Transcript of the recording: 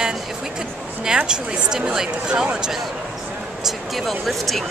And if we could naturally stimulate the collagen to give a lifting